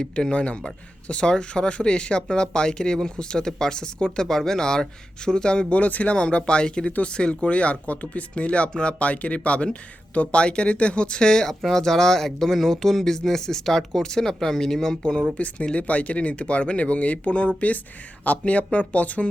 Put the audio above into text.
লিফটের 9 নাম্বার। তো সরাসরি এসে আপনারা পাইকারি এবং খুচরাতে পারচেস করতে পারবেন। আর শুরুতে আমি বলেছিলাম আমরা পাইকারিতেও সেল করি, আর কত পিস নিলে আপনারা পাইকারি পাবেন। তো পাইকারিতে হচ্ছে আপনারা যারা একদমই নতুন বিজনেস স্টার্ট করছেন, আপনারা মিনিমাম 15 পিস নিলে পাইকারি নিতে পারবেন এবং এই 15 পিস আপনি আপনার পছন্দ।